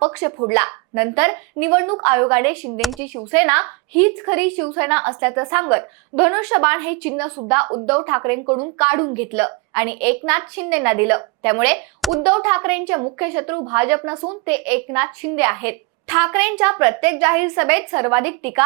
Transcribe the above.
पक्ष फोडला. नंतर निवडणूक आयोगाने शिंदेची शिवसेना हीच खरी शिवसेना असल्याचं सांगत धनुष्यबाण हे चिन्ह सुद्धा उद्धव ठाकरेंकडून काढून घेतलं आणि एकनाथ शिंदेना दिलं. त्यामुळे उद्धव ठाकरेंचे मुख्य शत्रू भाजप नसून ते एकनाथ शिंदे आहेत. ठाकरेंच्या प्रत्येक जाहीर सभेत सर्वाधिक टीका.